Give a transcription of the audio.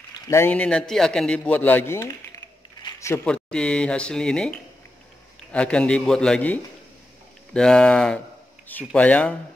Dan ini nanti akan dibuat lagi seperti hasil ini, akan dibuat lagi dan supaya.